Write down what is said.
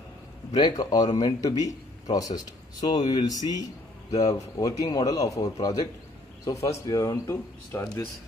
Break are meant to be processed. So we will see the working model of our project. So first we are going to start this.